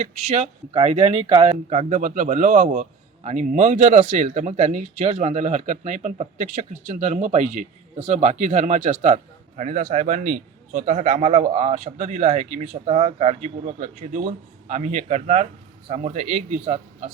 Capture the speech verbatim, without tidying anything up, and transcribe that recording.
प्रत्यक्ष कायद्याने का कागदपत्र बदलवावं आणि मग जर असेल तर मग त्यांनी चर्च बांधायला हरकत नाही, पण प्रत्यक्ष ख्रिश्चन धर्म पाहिजे जसं बाकी धर्माचे असतात. ठाणेदार साहेबांनी स्वतः आम्हाला आ, शब्द दिला आहे की मी स्वतः काळजीपूर्वक लक्ष देऊन आम्ही हे करणार समोरच्या एक दिवसात.